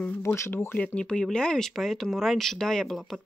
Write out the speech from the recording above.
Больше 2 лет не появляюсь, поэтому раньше, да, я была подписана.